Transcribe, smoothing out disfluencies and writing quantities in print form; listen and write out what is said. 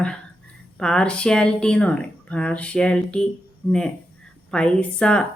Partiality എന്ന് പറയും. Partiality, പിന്നെ പൈസ.